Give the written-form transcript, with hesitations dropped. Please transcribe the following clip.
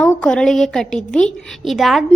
ನಾವು ಕೊರಳಿಗೆ ಕಟ್ಟಿದ್ವಿ. ಇದಾದ.